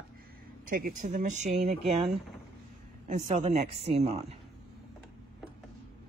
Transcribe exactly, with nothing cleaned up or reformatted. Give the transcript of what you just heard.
Take it to the machine again and sew the next seam on.